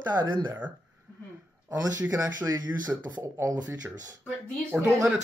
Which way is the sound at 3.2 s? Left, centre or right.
Right.